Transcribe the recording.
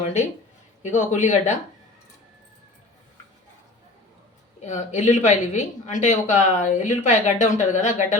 అండి. ఇగో ఒక ఉల్లిగడ్డ, ఎల్లుల్లిపాయలు ఇవి. అంటే ఒక ఎల్లుల్లిపాయ గడ్డ ఉంటుంది కదా, గడ్డ.